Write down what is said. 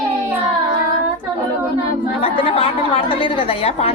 మధ్యన పాటలు పాడతలేరు కదయ్యా.